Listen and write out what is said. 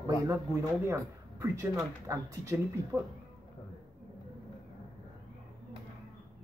But you're not going out there and preaching and teaching the people.